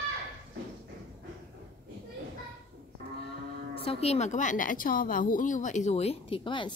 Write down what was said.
Sau khi mà các bạn đã cho vào hũ như vậy rồi thì các bạn.